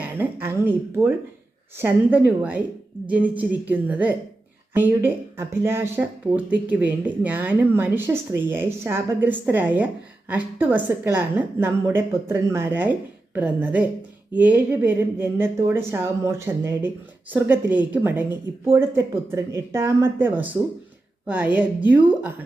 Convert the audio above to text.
അങ്ങ് ഇപ്പോൾ ശന്തനുവായി ജനിച്ചിരിക്കുന്നത്. അങ്ങയുടെ അഭിലാഷ പൂർത്തിക്കു വേണ്ടി ഞാനും മനുഷ്യ സ്ത്രീയായി ശാപഗ്രസ്തരായ അഷ്ടവസുക്കളാണ് നമ്മുടെ പുത്രന്മാരായി പിറന്നത്. ഏഴുപേരും ജനനത്തോടെ ശാപമോക്ഷം നേടി സ്വർഗത്തിലേക്ക് മടങ്ങി. ഇപ്പോഴത്തെ പുത്രൻ എട്ടാമത്തെ വസുവായ ദ്യു ആണ്.